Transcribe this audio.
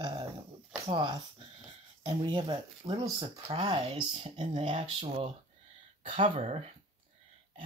cloth. And we have a little surprise in the actual cover.